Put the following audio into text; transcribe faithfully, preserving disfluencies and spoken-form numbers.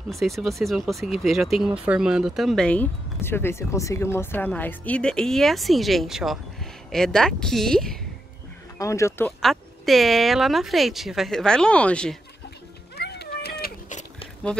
Não sei se vocês vão conseguir ver, já tem uma formando também. Deixa eu ver se eu consigo mostrar mais. E, de, e é assim, gente, ó. É daqui onde eu tô até lá na frente. Vai, vai longe. Vou ver.